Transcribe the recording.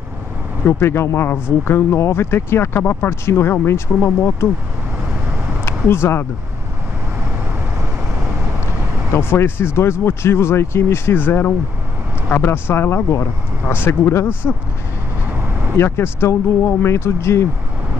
Eu pegar uma Vulcan nova e ter que acabar partindo realmente para uma moto usada. Então foi esses dois motivos aí que me fizeram abraçar ela agora: a segurança e a questão do aumento de